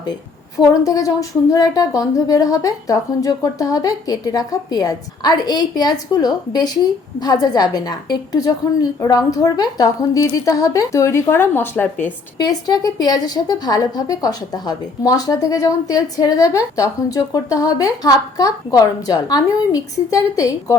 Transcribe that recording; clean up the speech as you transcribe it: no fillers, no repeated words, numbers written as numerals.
ফোড়ন থেকে যখন সুন্দর একটা গন্ধ বের হবে তখন যোগ করতে হবে কেটে রাখা পেঁয়াজ। আর এই পেঁয়াজগুলো বেশি ভাজা যাবে না, একটু যখন রং ধরবে তখন দিয়ে দিতে হবে তৈরি করা মশলার পেস্ট। পেস্টটাকে পেঁয়াজের সাথে ভালোভাবে কষাতে হবে। মশলা থেকে যখন তেল ছেড়ে দেবে তখন যোগ করতে হবে হাফ কাপ গরম জল। আমি ওই মিক্সি জারেতেই গরম